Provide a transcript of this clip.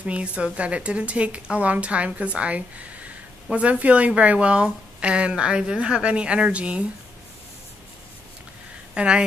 Me so that it didn't take a long time because I wasn't feeling very well and I didn't have any energy. And I